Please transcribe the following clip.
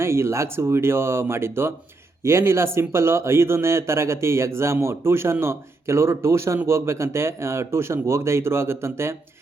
ಈ LOX video ಮಾಡಿದ್ದು. ಏನಿಲ್ಲ, ಸಿಂಪಲ್ಲು. 5ನೇ ತರಗತಿ ಎಕ್ಸಾಮು, ಟ್ಯೂಷನ್ನು. ಕೆಲವರು ಟ್ಯೂಷನ್ಗೆ ಹೋಗ್ಬೇಕಂತೆ, ಟ್ಯೂಷನ್ಗೆ ಹೋಗದೇ ಇದ್ದರೂ ಆಗುತ್ತಂತೆ.